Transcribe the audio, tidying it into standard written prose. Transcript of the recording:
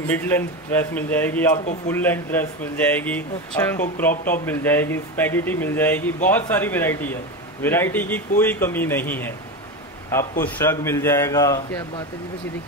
Mid length dress मिल जाएगी आपको, full length dress मिल जाएगी। अच्छा। आपको क्रॉप टॉप मिल जाएगी, स्पैगेटी मिल जाएगी, बहुत सारी वैरायटी है, वैरायटी की कोई कमी नहीं है। आपको श्रग मिल जाएगा। क्या बात है जी, बस ये देखिए।